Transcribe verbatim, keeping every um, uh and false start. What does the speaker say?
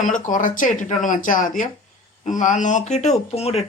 നമ്മൾ കുറച്ചേ ഇട്ടിട്ടുള്ളൂ മച്ചാ. ആദ്യം നോക്കിയിട്ട് ഉപ്പും കൂടി.